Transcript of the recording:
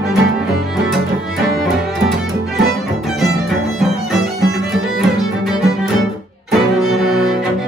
(no speech)